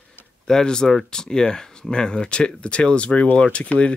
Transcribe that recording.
That is our, yeah, man, the tail is very well articulated.